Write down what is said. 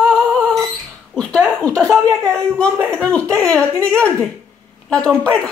¿Usted sabía que hay un hombre detrás de usted que la tiene grande? La trompeta.